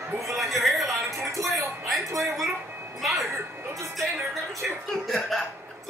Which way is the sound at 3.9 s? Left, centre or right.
Centre.